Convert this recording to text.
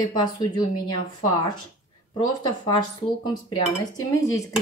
В посуде у меня фарш. Просто фарш с луком, с пряностями. Здесь